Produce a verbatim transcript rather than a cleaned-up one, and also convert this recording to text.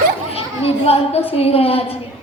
વિદ્વાન તો સૂઈ રહ્યા છે.